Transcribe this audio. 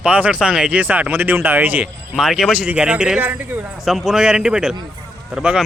65 सांगायची, 60मध्ये देऊन टाकायची. मार्के बशीची गॅरंटी राहील? गॅरंटी घेऊ ना. संपूर्ण गॅरंटी भेटेल. तर बघा.